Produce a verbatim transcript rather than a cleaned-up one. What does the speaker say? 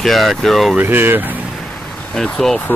Character over here, and it's all for.